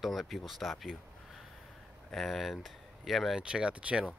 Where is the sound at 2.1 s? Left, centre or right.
Centre.